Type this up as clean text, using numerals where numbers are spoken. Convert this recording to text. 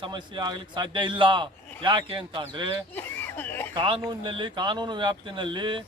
ಸಮಸ್ಯೆ ಆಗ್ಲಿಕ್ಕೆ ಸಾಧ್ಯ ಇಲ್ಲ. ಯಾಕೆ ಅಂತ ಅಂದರೆ ಕಾನೂನಿನಲ್ಲಿ, ಕಾನೂನು ವ್ಯಾಪ್ತಿನಲ್ಲಿ.